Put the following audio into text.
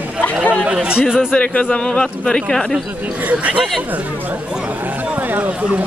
Že jsem se rychle zamluvila tu barikádu.